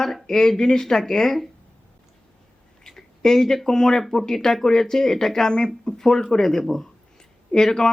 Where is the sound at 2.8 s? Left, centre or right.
Centre.